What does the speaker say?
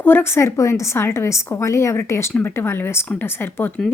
కూరకు సరిపోయేంత సాల్ట్ వేసుకోవాలి. ఎవరి టేస్ట్ని బట్టి వాళ్ళు వేసుకుంటే సరిపోతుంది.